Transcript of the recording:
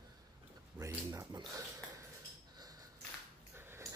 Rain, that man.